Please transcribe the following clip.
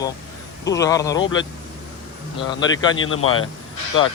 Дуже гарно роблять, нарікань немає. Так.